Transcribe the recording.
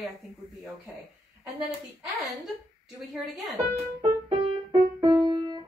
I think would be okay. And then at the end, do we hear it again?